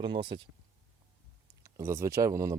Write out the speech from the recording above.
Приносить. Зазвичай воно.